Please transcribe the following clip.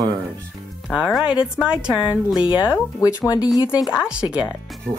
All right, it's my turn. Leo, which one do you think I should get?